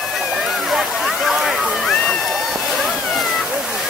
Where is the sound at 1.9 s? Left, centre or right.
Centre.